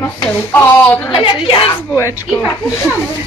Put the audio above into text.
O, to tak jak ja. Z bułeczką.